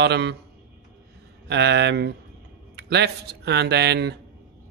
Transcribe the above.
Bottom left, and then